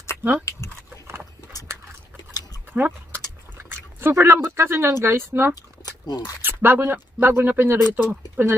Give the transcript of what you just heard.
No? No? Super lambot kasi niyan, guys, no? Bago na pinirito.